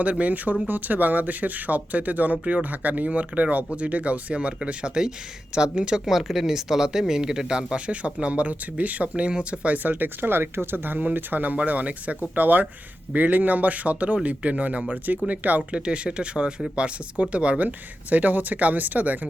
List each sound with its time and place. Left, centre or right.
0.0 s speech: right
6.1 s speech: centre; by 9.7 s right
9.7 s speech: right
10.8 s speech: right
15.7 s speech: right
17.6 s speech: right